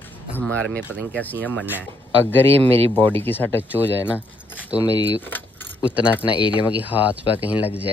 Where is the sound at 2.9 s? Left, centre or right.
Centre.